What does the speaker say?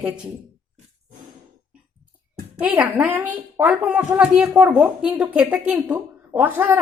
রেখেছি। এই রান্নায় আমি অল্প মশলা দিয়ে করব, কিন্তু খেতে কিন্তু অসাধারণ।